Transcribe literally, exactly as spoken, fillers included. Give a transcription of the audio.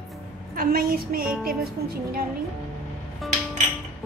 अब मैं इसमें एक टेबलस्पून चीनी डाल रही हूँ।